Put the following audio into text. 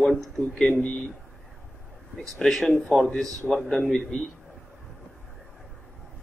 1 to 2 can be expression for this work done will be.